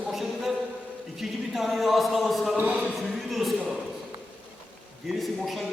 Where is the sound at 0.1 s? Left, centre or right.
Centre.